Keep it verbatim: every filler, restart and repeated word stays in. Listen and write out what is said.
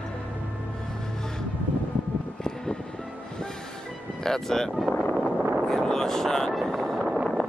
That's it. Get a little shot.